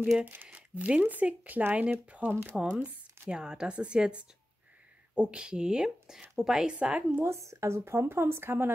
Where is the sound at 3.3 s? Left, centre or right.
Centre.